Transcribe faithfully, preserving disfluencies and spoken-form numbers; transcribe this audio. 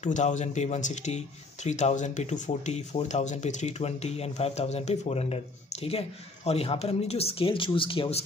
Two thousand पे one sixty, three thousand पे two forty, four thousand पे three twenty and five thousand पे four hundred, ठीक है। और यहाँ पर हमने जो स्केल चूज़ किया उस।